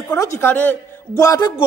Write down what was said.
Psychologically gwate.